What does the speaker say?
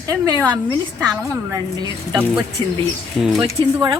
అంటే మేము అమ్మిన స్థలం ఉందండి, డబ్బు వచ్చింది కూడా.